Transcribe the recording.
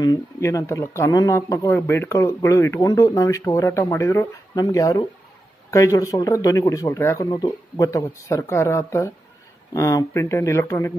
ಏನಂತಾರಲ್ಲ, ಕಾನೂನಾತ್ಮಕವಾಗಿ ಬೇಡಿಕೆಗಳು ಇಟ್ಕೊಂಡು ನಾವು ಇಷ್ಟು ಹೋರಾಟ ಮಾಡಿದರೂ ನಮ್ಗೆ ಯಾರೂ ಕೈ ಜೋಡಿಸೋಲ್ರೆ, ಧ್ವನಿಗೂಡಿಸೋಲ್ರೆ. ಯಾಕನ್ನೋದು ಗೊತ್ತಾಗುತ್ತೆ. ಸರ್ಕಾರ ಆತ, print and electronic.